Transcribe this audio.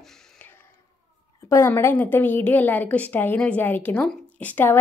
അപ്പോൾ നമ്മുടെ ഇന്നത്തെ വീഡിയോ എല്ലാവർക്കും ഇഷ്ടമായി എന്ന് വിചാരിക്കുന്നു. ഇഷ്ടമാവുക.